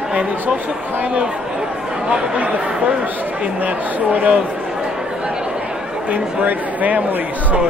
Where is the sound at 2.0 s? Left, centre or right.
Right.